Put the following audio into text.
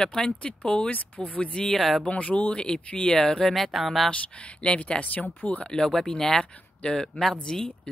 Je prends une petite pause pour vous dire bonjour et puis remettre en marche l'invitation pour le webinaire de mardi,